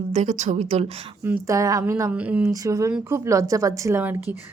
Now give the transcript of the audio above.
দেখে ছবি তোল। তাই আমি না সেভাবে আমি খুব লজ্জা পাচ্ছিলাম আর কি।